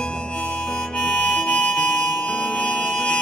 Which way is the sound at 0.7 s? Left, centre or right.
Centre.